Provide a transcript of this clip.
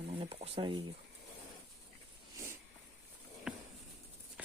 Не покусає їх.